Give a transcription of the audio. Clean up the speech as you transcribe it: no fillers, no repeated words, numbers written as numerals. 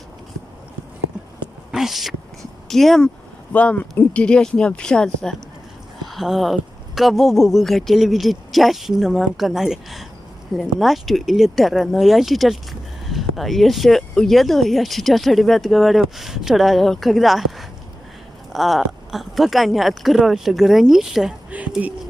С кем вам интереснее общаться? Кого бы вы хотели видеть чаще на моем канале? Или Настю, или Терра? Но я сейчас, если уеду, я сейчас, ребят, говорю сразу, когда пока не откроются границы,